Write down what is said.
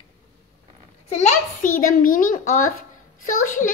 So let's see the meaning of socialism.